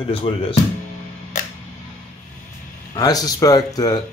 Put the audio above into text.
It is what it is. I suspect that